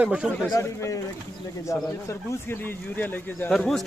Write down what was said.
Mushroom गाड़ी में लेके जा रहा है। तरबूज के लिए यूरिया लेके जा रहे हैं। तरबूज।